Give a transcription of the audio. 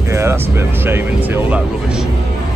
Yeah, that's a bit of a shame, isn't it, all that rubbish.